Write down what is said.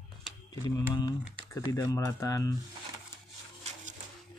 Jadi memang ketidakmerataan.